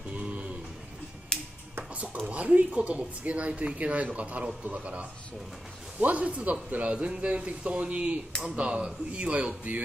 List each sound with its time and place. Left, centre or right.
0.1 s a sound: right
1.3 s music: centre
2.2 s a man's voice: right